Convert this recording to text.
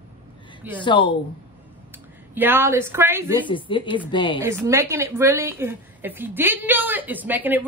Yeah. So, y'all, it's crazy. It's bad. It's making it really, if he didn't do it, it's making it